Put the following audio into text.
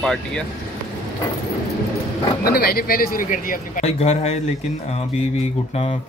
Party है। मैंने भाई ने पहले शुरू कर दिया अपनी। भाई घर है लेकिन अभी भी घुटना।